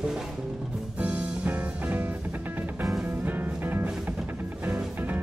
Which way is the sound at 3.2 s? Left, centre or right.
Right.